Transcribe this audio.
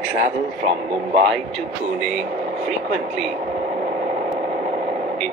Travel from Mumbai to Pune frequently. It